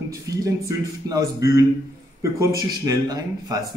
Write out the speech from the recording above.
Und vielen Zünften aus Bühl bekommst du schnell ein Fass.